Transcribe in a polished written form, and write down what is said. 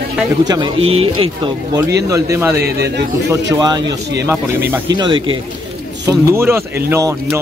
Escúchame, y esto, volviendo al tema de tus 8 años y demás, porque me imagino de que son duros el no, no,